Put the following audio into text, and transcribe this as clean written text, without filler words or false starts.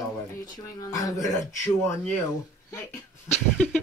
Are you chewing on that? I'm gonna chew on you. Hey.